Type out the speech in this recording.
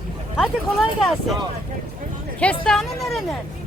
Hadi kolay gelsin. Kestane nerenin?